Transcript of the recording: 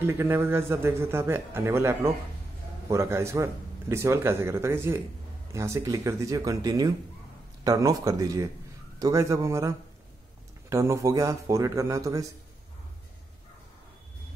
Click करने के बाद गाइस आप देख सकते हैं यहाँ पे enable app lock हो रखा है। इसको डिसेबल कैसे करें, तो गाइस ये यहाँ से क्लिक कर दीजिए, continue turn off कर दीजिए। तो गाइस अब हमारा टर्न ऑफ हो गया। फॉरगेट करना है तो गाइस।